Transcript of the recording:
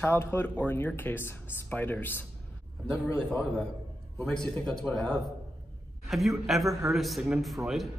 Childhood, or in your case, spiders. I've never really thought of that. What makes you think that's what I have? Have you ever heard of Sigmund Freud?